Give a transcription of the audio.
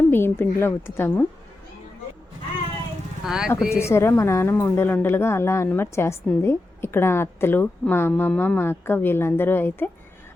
బియ్యం పిండిలో ఒత్తుతాము. అక్కడ చూసారా, మా నాన్నమ్మ ఉండలు ఉండలుగా అలా అన్నమాట చేస్తుంది. ఇక్కడ అత్తలు, మా అమ్మమ్మ, మా అక్క వీళ్ళందరూ అయితే.